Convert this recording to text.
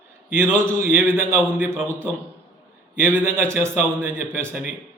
ఈరోజు ఏ విధంగా ఉంది ప్రభుత్వం, ఏ విధంగా చేస్తూ ఉంది అని చెప్పేసి అని.